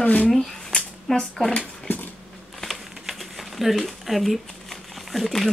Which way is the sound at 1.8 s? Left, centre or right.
Left.